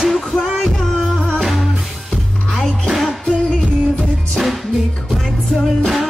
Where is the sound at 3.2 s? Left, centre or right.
Left.